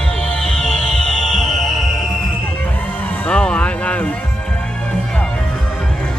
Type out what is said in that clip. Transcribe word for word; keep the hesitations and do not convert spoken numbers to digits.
All right, now.